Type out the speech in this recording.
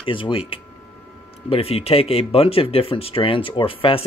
is weak. But if you take a bunch of different strands or facet